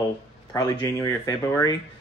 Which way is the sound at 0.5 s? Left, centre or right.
Centre.